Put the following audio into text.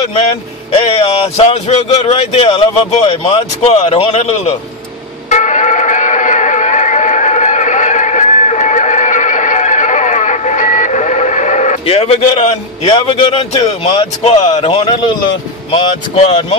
Man. Hey, sounds real good right there. Aloha boy. Mod Squad, Honolulu. You have a good one. You have a good one too. Mod Squad, Honolulu. Mod Squad.